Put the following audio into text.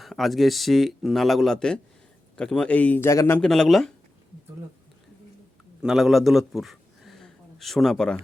আজকে এসেছি নালাগোলাতে। কাকিমা, এই জায়গার নাম কি? নালাগোলা, নালাগোলা দৌলতপুর সোনাপাড়া।